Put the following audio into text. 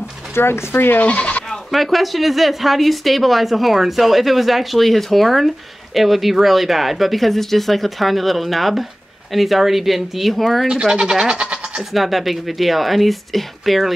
Drugs for you. My question is this, how do you stabilize a horn? So if it was actually his horn, it would be really bad. But because it's just like a tiny little nub and he's already been dehorned by the vet, it's not that big of a deal. And he's barely